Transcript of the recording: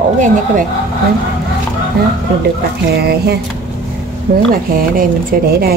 Ra nha các bạn. Đó. Đó, mình được bạc hà rồi ha. Mớ bạc hà ở đây mình sẽ để đây.